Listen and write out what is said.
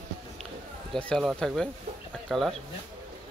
এটা সালোয়ার থাকবে এক কালার।